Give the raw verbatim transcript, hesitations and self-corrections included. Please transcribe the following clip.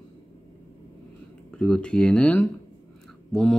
그리고 뒤에는 뭐뭐.